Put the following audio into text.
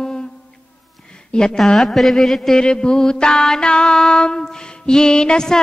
यतः प्रवृत्तिर्भूतानां येन।